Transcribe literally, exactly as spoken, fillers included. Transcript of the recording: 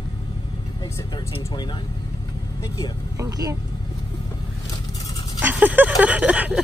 Makes it thirteen twenty-nine. Thank you. Thank you.